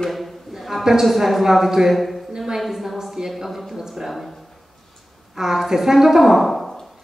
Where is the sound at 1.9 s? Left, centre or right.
Centre.